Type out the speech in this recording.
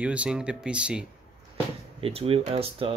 Using the PC, it will install.